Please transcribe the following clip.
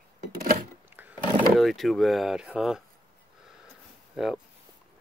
Really too bad, huh? Yep.